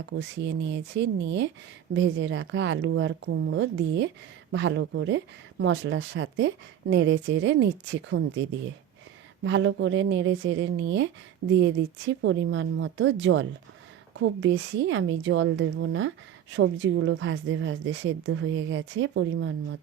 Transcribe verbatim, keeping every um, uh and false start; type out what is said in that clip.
কষিয়ে নিয়েছি। নিয়ে ভেজে রাখা আলু আর কুমড়ো দিয়ে ভালো করে মশলার সাথে নেড়ে চেড়ে নিচ্ছি খুন্তি দিয়ে। ভালো করে নেড়ে চেড়ে নিয়ে দিয়ে দিচ্ছি পরিমাণ মতো জল। খুব বেশি আমি জল দেব না, সবজিগুলো ভাজতে ভাজতে সেদ্ধ হয়ে গেছে পরিমাণ মতো।